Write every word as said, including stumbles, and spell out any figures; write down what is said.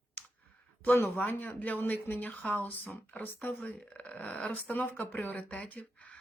Планування для уникнення хаосу, розстановка пріоритетів.